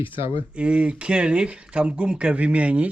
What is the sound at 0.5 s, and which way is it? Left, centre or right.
A man's voice, right.